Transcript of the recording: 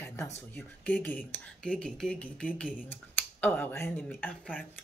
I dance for you. Gege, gege, gege, gege. Oh, our enemy, Alpha.